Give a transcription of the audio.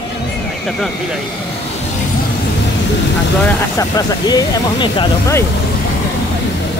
Aí tá tranquilo aí. Agora essa praça aqui é movimentada, ó, pra aí.